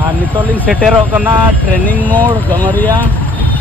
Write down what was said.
ᱟᱨ ᱱᱤᱛᱚᱜ ᱞᱤᱧ ᱥᱮᱴᱮᱨᱚᱜ ᱠᱟᱱᱟ ᱴᱨᱮᱱᱤᱝ ᱢᱳᱲ ᱜᱟᱢᱟᱨᱤᱭᱟ᱾